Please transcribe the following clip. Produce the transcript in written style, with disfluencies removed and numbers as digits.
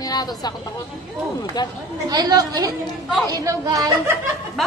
Nato sa akong takot. Oh my God. Hello, oh, hello guys.